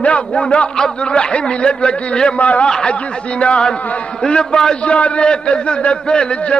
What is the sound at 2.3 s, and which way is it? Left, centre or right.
A man's voice, left.